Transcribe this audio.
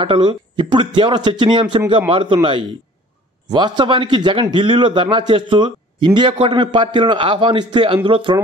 మాటలు ఇప్పుడు తీవ్ర చర్చనీయాంశంగా మారుతున్నాయి. వాస్తవానికి జగన్ ఢిల్లీలో ధర్నా చేస్తూ ఇండియా కూటమి పార్టీలను ఆహ్వానిస్తే అందులో తృణమూల్